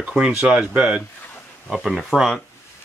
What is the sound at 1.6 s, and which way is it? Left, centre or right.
Speech, centre.